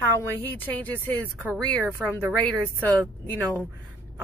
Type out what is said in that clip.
How when he changes his career from the Raiders to, you know,